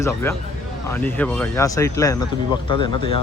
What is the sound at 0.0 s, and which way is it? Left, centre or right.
A man's voice, centre.